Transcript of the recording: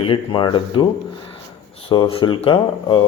Delete ಮಾಡಿದ್ದು. So ಶುಲ್ಕ.